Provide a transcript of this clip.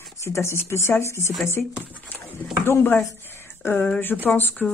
C'est assez spécial ce qui s'est passé. Donc, bref, je pense que